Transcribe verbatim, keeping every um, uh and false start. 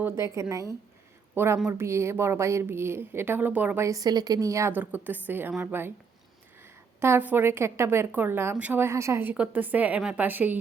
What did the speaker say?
দেখে নাই ওর আম্মুর বিয়ে, বড় ভাইয়ের বিয়ে। এটা হলো বড় ভাইয়ের ছেলেকে নিয়ে আদর করতেছে আমার ভাই। তারপরে কেকটা বের করলাম, সবাই হাসাহাসি করতেছে। আমার পাশে।